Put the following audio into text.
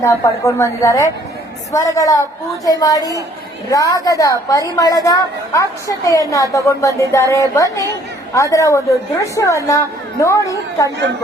ಪಡ್ಕೊಂಡು ಬಂದಿದ್ದಾರೆ. ಸ್ವರಗಳ ಪೂಜೆ ಮಾಡಿ ರಾಗದ ಪರಿಮಳದ ಅಕ್ಷತೆಯನ್ನ ತಗೊಂಡ್ ಬಂದಿದ್ದಾರೆ. ಬನ್ನಿ, ಅದರ ಒಂದು ದೃಶ್ಯವನ್ನ ನೋಡಿ ಕಣ್ತುಂಬ್ಕೊಳ್ಳಿ.